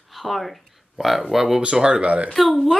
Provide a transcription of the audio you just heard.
Hard. Why? What was so hard about it? The